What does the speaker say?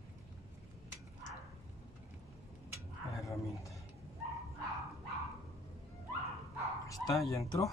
La herramienta. Ahí está, ya entró.